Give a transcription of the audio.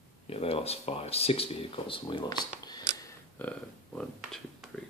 Yeah, they lost 5, 6 vehicles, and we lost 1, 2, 3,